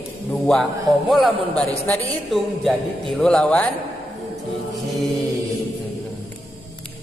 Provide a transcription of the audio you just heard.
2. Komo lamun barisna dihitung jadi 3 lawan 1.